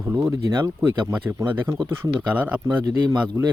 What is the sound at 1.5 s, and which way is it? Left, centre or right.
Speech, right.